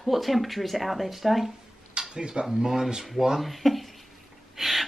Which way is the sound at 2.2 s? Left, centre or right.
Right.